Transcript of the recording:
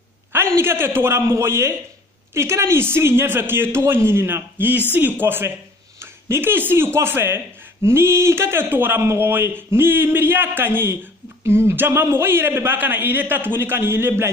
Hali n'i ka kɛ tɔgɔra mɔgɔ ye, i kana n'i sigi ɲɛfɛ k'i ye tɔgɔ ɲini na, y'i sigi kɔfɛ. N'i k'i sigi kɔfɛ, n'i ka kɛ tɔgɔra mɔgɔ ye, n'i miiriya ka ɲi, jama mɔgɔ yɛrɛ bɛɛ b'a kana i le ta tuguni ka n'i le bila.